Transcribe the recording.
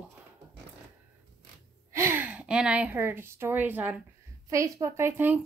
And I heard stories on Facebook, I think.